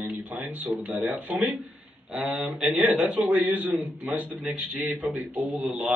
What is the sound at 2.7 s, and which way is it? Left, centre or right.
A man's voice, right.